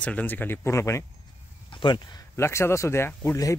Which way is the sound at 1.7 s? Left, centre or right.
Left.